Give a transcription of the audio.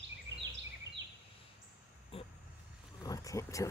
I can't tell.